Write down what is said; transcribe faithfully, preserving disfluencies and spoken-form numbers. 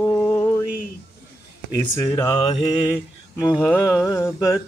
कोई इस राहे मोहब्बत।